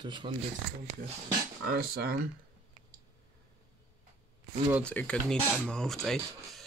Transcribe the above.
Dus gewoon dit filmpje aanstaan. Omdat ik het niet uit mijn hoofd weet.